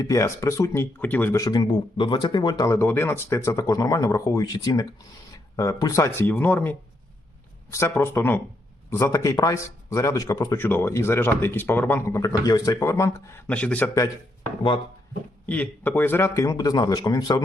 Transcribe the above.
PPS присутній. Хотілося б, щоб він був до 20 вольт, але до 11 це також нормально, враховуючи цінник. Пульсації в нормі. Все просто, ну, за такий прайс зарядочка просто чудова. І заряджати якийсь павербанк, наприклад, є ось цей павербанк на 65 Вт. І такої зарядки йому буде з надлишком. Він все одно.